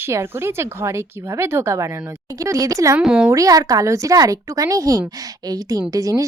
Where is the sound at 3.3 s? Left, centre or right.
Right.